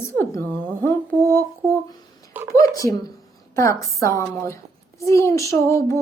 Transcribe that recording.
З одного боку, потім так само з іншого боку.